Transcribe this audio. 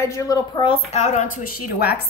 Spread your little pearls out onto a sheet of wax